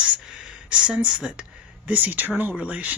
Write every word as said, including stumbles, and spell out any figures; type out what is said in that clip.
Sense that this eternal relationship.